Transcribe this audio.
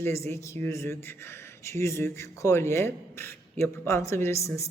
Bilezik, yüzük, kolye yapıp anlatabilirsiniz.